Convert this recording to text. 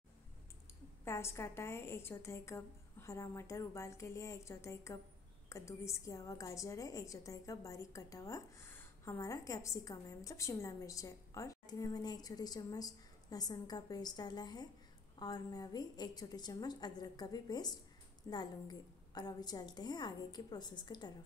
प्याज काटा है, 1/4 कप हरा मटर उबाल के लिया, 1/4 कप कद्दूकस किया हुआ गाजर है, 1/4 कप बारीक कटा हुआ हमारा कैप्सिकम है, मतलब शिमला मिर्च है। और साथ ही में मैंने 1 छोटी चम्मच लहसुन का पेस्ट डाला है और मैं अभी 1 छोटी चम्मच अदरक का भी पेस्ट डालूंगी। और अभी चलते हैं आगे की प्रोसेस की तरफ।